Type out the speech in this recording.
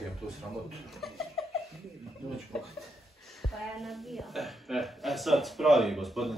Tu sramotu. Dođi pokret. Pa ja nabio. E sad spravi, gospodine.